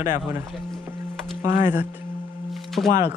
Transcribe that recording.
Nó đẹp hơn này. Vai thật. Hôm qua là.